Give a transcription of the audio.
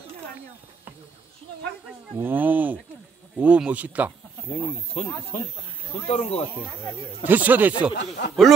오, 오, 멋있다. 형님, 손 떨은 것 같아요. 됐어, 됐어. 얼른.